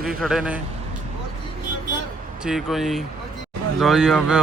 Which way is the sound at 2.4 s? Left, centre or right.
Centre.